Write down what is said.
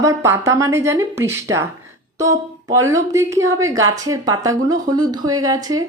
আবার পাতা মানে জানি পৃষ্ঠা। তো পল্লব দিয়ে কি হবে? গাছের পাতাগুলো হলুদ হয়ে গেছে।